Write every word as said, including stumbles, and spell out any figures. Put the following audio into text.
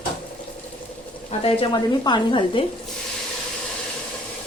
आता याच्यामध्ये मी पाणी घालते.